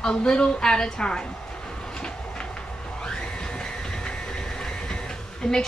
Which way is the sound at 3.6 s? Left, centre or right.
Left.